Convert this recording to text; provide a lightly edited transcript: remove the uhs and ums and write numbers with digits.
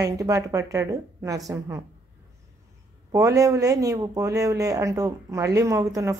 ఇంటి బాట పట్టాడు నరసింహం. పోలేవులే నీవు పోలేవులే అంటూ మళ్ళీ మోగుతున్న.